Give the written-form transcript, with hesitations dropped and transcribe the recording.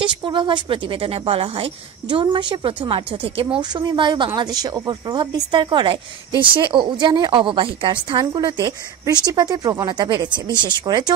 বিশেষ পূর্বাভাস প্রতিবেদনে বলা হয়, জুন মাসের প্রথমার্ধ থেকে মৌসুমি বায়ু বাংলাদেশের ওপর প্রভাব বিস্তার করায় দেশে ও উজানের অববাহিকার স্থানগুলোতে বৃষ্টিপাতের প্রবণতা বেড়েছে। বিশেষ করে।